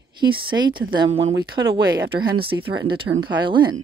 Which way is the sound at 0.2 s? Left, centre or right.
Centre.